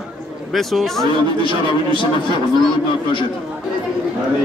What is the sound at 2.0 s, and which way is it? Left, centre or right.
Speech, left.